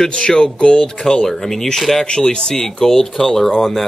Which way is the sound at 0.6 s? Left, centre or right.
Left.